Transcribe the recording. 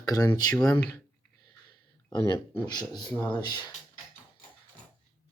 Kręciłem. A nie, muszę znaleźć.